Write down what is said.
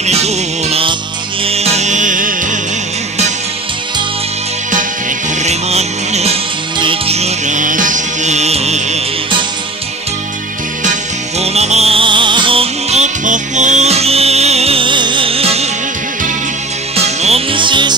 Tu latte e tremanne me giuraste, con una mano 'ncopp' 'o core, non si.